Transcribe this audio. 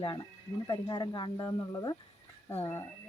ഇതിന് പരിഹാരം കാണേണ്ടതെന്നുള്ളത്.